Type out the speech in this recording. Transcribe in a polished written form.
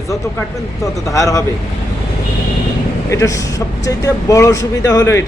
যত কাটবেন তত ধার হবে। এটা সবচাইতে বড় সুবিধা হলো এটা।